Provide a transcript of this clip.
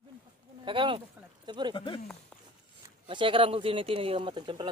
కాకా, చెప్పురి. మా శేఖర్ అంకుల్ తిని తిని మొత్తం చెంపలు.